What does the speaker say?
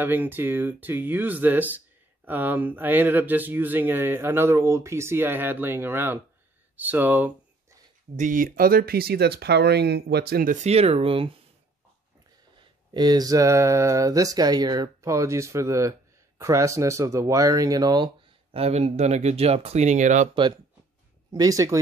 Having to use this, I ended up just using another old PC I had laying around. So the other PC that's powering what's in the theater room is this guy here. Apologies for the crassness of the wiring and all. I haven't done a good job cleaning it up, but basically